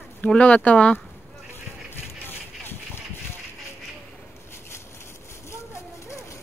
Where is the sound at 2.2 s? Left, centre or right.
Left.